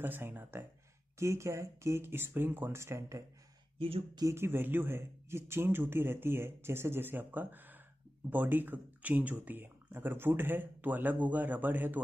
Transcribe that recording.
का साइन आता है। के क्या है? के एक स्प्रिंग कांस्टेंट है। ये जो के की वैल्यू है ये चेंज होती रहती है जैसे जैसे आपका बॉडी चेंज होती है। अगर वुड है तो अलग होगा, रबड़ है तो।